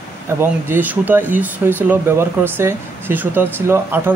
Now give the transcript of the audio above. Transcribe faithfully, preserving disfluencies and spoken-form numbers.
এবং যে সুতা ইউজ হয়েছিল, ব্যবহার করেছে, সেই সুতা ছিল আঠারো।